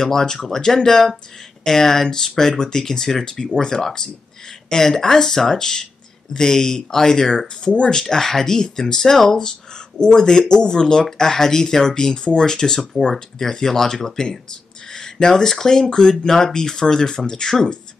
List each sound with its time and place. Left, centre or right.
0.0 s speech: centre
2.9 s speech: centre
7.3 s speech: left
7.9 s speech: centre
15.0 s a sound: left
15.6 s speech: left